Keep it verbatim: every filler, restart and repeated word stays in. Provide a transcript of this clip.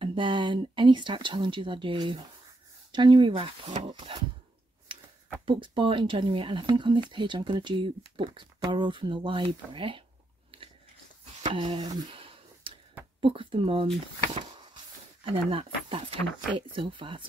And then any stack challenges I do, January wrap up, books bought in January, and I think on this page I'm going to do books borrowed from the library, um, book of the month, and then that's, that's kind of it so far. So.